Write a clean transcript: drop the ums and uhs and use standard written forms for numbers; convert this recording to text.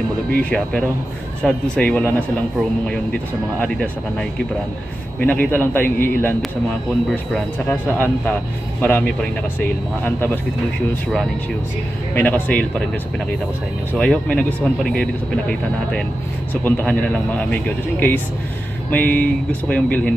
Mall of Asia. Pero sad to say, wala na silang promo ngayon dito sa mga Adidas saka Nike brand. May nakita lang tayong iilan sa mga Converse brand. Saka sa Anta, marami pa rin naka-sale. Mga Anta basketball shoes, running shoes. May naka-sale pa rin dito sa pinakita ko sa inyo. So I hope may nagustuhan pa rin kayo dito sa pinakita natin. So puntahan nyo na lang mga amigo, just in case may gusto kayong bilhin.